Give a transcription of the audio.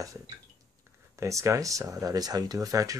Method. Thanks guys, that is how you do a factory.